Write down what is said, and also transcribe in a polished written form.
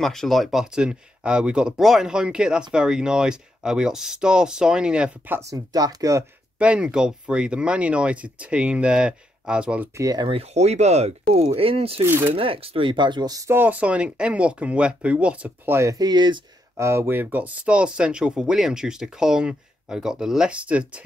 Smash the like button. We've got the Brighton home kit. That's very nice. We got star signing there for Patson Daka, Ben Godfrey, the Man United team there, as well as Pierre-Emile Højbjerg. Oh, into the next three packs, we've got star signing Nwok and Wepu. What a player he is. We've got star central for William Schuster-Kong. We've got the Leicester